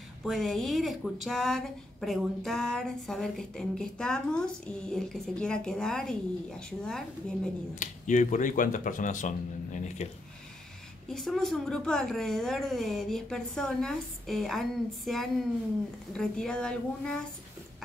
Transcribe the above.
Puede ir, escuchar, preguntar, saber en qué estamos y el que se quiera quedar y ayudar, bienvenido. ¿Y hoy por hoy cuántas personas son en Esquel? Y somos un grupo de alrededor de 10 personas, se han retirado algunas.